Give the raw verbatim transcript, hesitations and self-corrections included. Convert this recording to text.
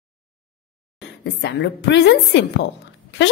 نستعملوا present simple. كيفاش؟